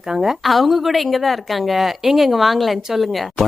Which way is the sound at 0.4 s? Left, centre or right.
Centre.